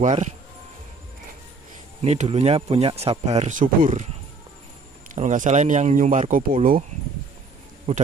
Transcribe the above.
Ini dulunya punya Sabar Subur. Kalau nggak salah ini yang New Marco Polo. Udah.